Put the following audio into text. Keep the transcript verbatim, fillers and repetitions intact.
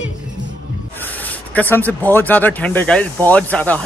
कसम से बहुत ज़्यादा ठंड है गाइस, बहुत ज़्यादा।